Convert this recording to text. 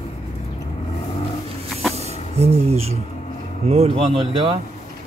Я не вижу. 0. 202.